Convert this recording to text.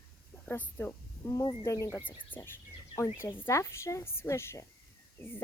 Po prostu mów do Niego, co chcesz. On cię zawsze słyszy.